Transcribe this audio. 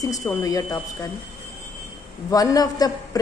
స్టోన్లో ear tops కానీ one of the.